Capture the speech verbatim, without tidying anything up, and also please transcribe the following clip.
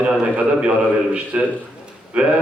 Ayına kadar bir ara verilmişti. Ve